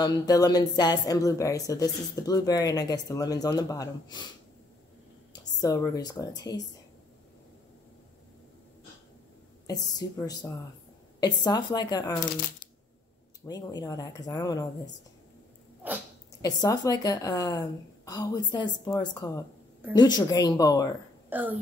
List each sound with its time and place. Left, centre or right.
0.0 s speech: centre
5.6 s speech: centre
9.7 s speech: centre
13.5 s speech: centre
15.8 s speech: centre
16.3 s speech: centre
21.3 s speech: centre